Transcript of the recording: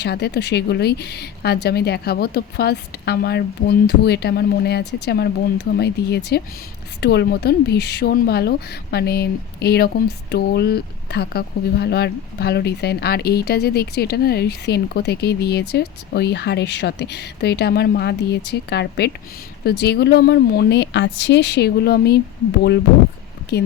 সাথে, তো সেগুলোই আজ আমি দেখাবো। তো ফার্স্ট আমার বন্ধু, এটা আমার মনে আছে যে আমার বন্ধু আমায় দিয়েছে স্টোল মতন, ভীষণ ভালো, মানে এইরকম স্টোল থাকা খুবই ভালো আর ভালো ডিজাইন। আর এইটা যে দেখছি এটা না ওই সেনকো থেকেই দিয়েছে ওই হাড়ের সাথে। তো এটা আমার মা দিয়েছে কার্পেট। তো যেগুলো আমার মনে আছে সেগুলো আমি বলবো।